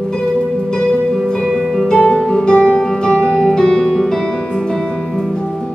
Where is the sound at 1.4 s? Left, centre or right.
Centre.